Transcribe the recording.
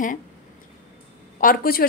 हैं और कुछ।